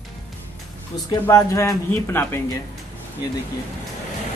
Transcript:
उसके बाद जो है हम हिप नापेंगे। ये देखिए।